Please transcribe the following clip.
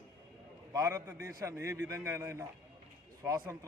భారతదేశాన్ని ఏ విధంగానైనా స్వాతంత్ర.